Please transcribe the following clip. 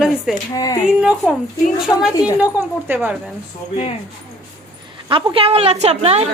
হয়েছে। তিন রকম, তিন সময় তিন রকম পড়তে পারবেন। হ্যাঁ। আপু, কেমন লাগছে আপনার?